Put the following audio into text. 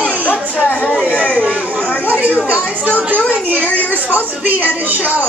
What are you guys still doing here? You were supposed to be at a show.